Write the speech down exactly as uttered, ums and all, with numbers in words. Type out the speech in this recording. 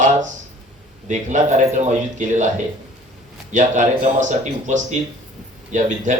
आज देखना कार्यक्रम आयोजित केलेला आहे. या कार्यक्रमासाठी उपस्थित या विद्या.